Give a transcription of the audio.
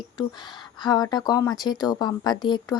একটু হাওয়াটা কম আছে, তো পাম্পার দিয়ে একটু।